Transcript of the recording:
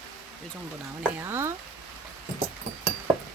이 정도 나오네요.